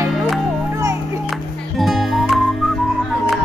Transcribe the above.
ลูกหมูด้วย